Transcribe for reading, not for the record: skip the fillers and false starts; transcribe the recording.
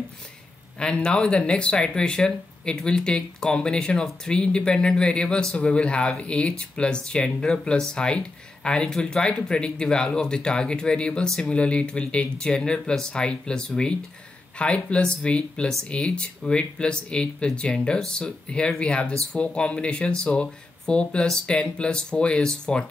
And now in the next iteration, it will take combination of three independent variables. So we will have age plus gender plus height, and it will try to predict the value of the target variable. Similarly, it will take gender plus height plus weight, height plus weight plus age, weight plus age plus gender. So here we have this four combinations. So 4 plus 10 plus 4 is 14.